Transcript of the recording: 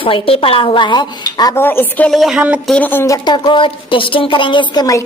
Faulty पड़ा हुआ है। अब इसके लिए हम 3 इंजेक्टर को टेस्टिंग करेंगे, इसके।